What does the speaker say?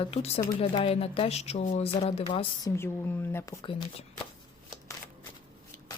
Тут все виглядає на те, що заради вас сім'ю не покинуть.